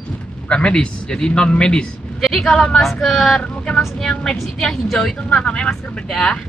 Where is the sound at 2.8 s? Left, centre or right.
Centre.